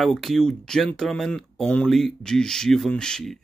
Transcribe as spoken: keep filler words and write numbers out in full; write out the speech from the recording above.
Aqui o Gentleman Only de Givenchy.